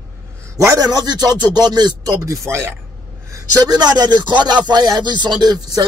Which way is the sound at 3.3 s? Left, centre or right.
Right.